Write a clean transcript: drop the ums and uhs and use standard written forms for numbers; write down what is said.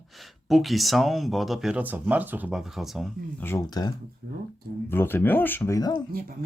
Póki są, bo dopiero co w marcu chyba wychodzą żółte. W lutym. W lutym już wyjdą? Nie pamiętam.